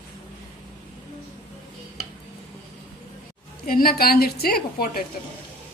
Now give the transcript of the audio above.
எண்ணெய் காஞ்சிருச்சு, இப்போ போட்டு எடுத்துடணும்.